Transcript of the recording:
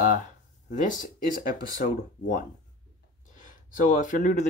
This is episode 1. So if you're new to the